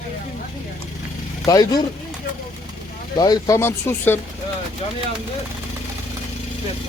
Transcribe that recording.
Dayı dur. Dayı tamam sus sen. Canı yandı.